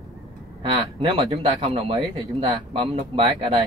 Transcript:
Ha, nếu mà chúng ta không đồng ý thì chúng ta bấm nút back ở đây.